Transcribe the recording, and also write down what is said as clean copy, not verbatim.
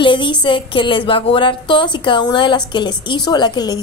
Le dice que les va a cobrar todas y cada una de las que les hizo, la que le